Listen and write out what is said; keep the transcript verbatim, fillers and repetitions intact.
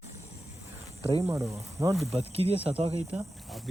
Try ಮಾಡು ನೋಡಿ, ಬದುಕಿದೆಯಾ ಸತ್ತೋಗೈತಾ?